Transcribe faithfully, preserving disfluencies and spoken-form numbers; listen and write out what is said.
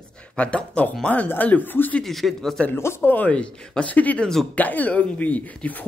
Verdammt nochmal, alle Fußfetischisten, was ist denn los bei euch? Was findet ihr denn so geil irgendwie? Die